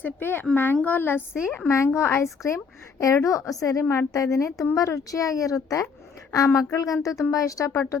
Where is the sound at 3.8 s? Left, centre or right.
Left.